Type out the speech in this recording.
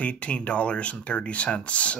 $18.30.